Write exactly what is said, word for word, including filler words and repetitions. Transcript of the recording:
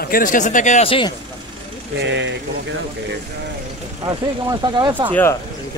¿Quieres que se te quede así? Eh, ¿Cómo quedó? Que... Así, como esta cabeza. Hostia.